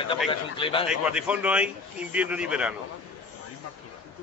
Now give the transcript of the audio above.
En Guardifort no hay invierno ni verano.